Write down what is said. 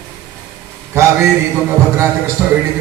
Kaveri Tungabhadra Krishnaveni.